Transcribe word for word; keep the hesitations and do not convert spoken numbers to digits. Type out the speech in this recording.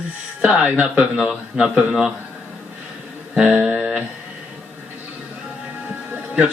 Tak, na pewno, na pewno. Eee,